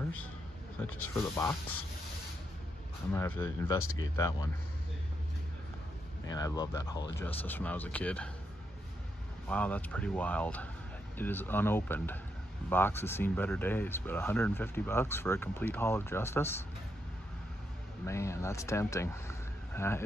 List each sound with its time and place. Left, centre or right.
0.8 s speech: left
1.1 s speech: centre
3.1 s speech: centre
3.8 s speech: left
6.3 s speech: centre
9.5 s speech: centre
18.0 s speech: centre